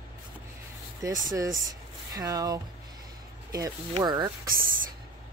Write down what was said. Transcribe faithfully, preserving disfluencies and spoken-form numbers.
This is how it works.